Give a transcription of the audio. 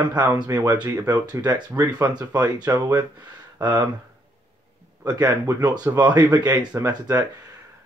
£10, me and Webgeta built two decks. Really fun to fight each other with. Again, would not survive against the meta deck.